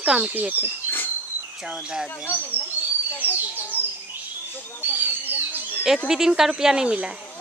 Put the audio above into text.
काम किए थे? 14 दिन। एक भी दिन का रुपया नहीं मिला है?